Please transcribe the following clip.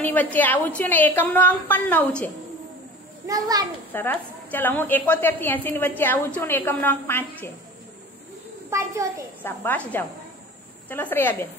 ની વચ્ચે આવું છું ને એકમનો અંક પણ 9 છે. 99. સરસ. ચલો, હું 71 થી 80 ની વચ્ચે આવું છું ને એકમનો અંક 5 છે. 75. શાબાશ, જાઓ. ચલો શ્રેયાબેન.